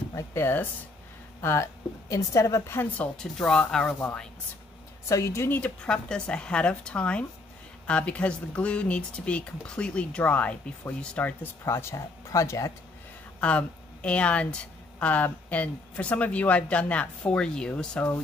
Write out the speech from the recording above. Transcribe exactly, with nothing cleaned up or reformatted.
like this, uh, instead of a pencil to draw our lines. So you do need to prep this ahead of time uh, because the glue needs to be completely dry before you start this project. project. Um, and, um, and for some of you, I've done that for you, so